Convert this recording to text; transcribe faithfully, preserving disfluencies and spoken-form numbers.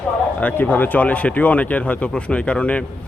আহ, কীভাবে চলে সেটিও অনেকের হয়তো প্রশ্ন। এই কারণে।